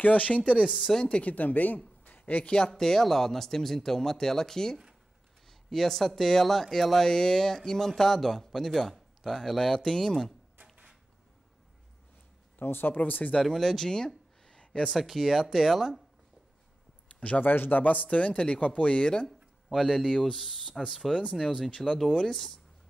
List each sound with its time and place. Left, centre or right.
0.0 s speech: left
0.9 s speech: centre
1.2 s speech: left
2.0 s a sound: left
2.6 s speech: centre
7.9 s speech: centre
9.8 s speech: centre
12.5 s speech: left
13.4 s speech: centre
13.8 s a sound: left
14.6 s a sound: left
15.0 s speech: centre
17.4 s speech: left
19.2 s speech: centre